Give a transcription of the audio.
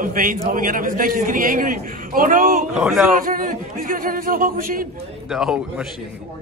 Veins popping out of his neck. He's getting angry. Oh no! Oh no! He's going to turn into a Hulk machine. The Hulk machine.